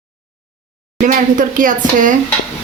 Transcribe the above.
লিমার ভিতর কি আছে?